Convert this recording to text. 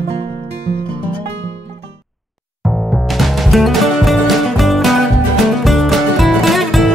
(no speech)